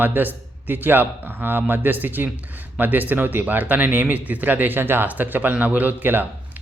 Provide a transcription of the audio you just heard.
मध्यस्थी नव्हती. भारताने नेहमीच तिसऱ्या देशांच्या हस्तक्षेपाला विरोध केला.